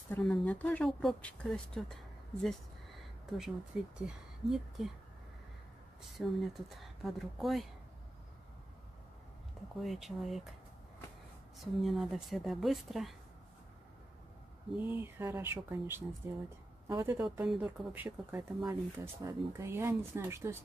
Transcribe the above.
Стороны у меня тоже укропчик растет. Здесь тоже, вот видите, нитки. Все у меня тут под рукой. Такой я человек. Все мне надо всегда быстро и хорошо, конечно, сделать. А вот эта вот помидорка вообще какая-то маленькая, слабенькая. Я не знаю, что с